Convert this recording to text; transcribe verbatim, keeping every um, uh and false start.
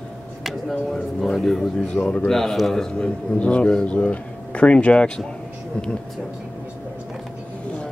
I have no idea who these autographs No, no, no, are. Who these guys are. Kareem Jackson.